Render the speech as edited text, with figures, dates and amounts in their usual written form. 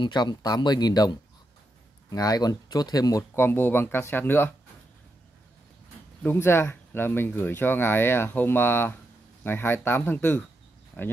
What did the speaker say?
080.000 đồng. Ngài còn chốt thêm một combo băng cassette nữa. Đúng ra là mình gửi cho ngài hôm ngày 28 tháng 4.